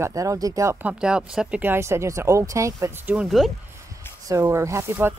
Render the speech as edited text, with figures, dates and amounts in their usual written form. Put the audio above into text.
Got that all digged out, pumped out. The septic guy said it's an old tank, but it's doing good. So we're happy about